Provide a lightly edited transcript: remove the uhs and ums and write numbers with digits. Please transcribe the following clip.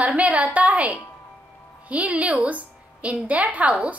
घर में रहता है। He lives in that house.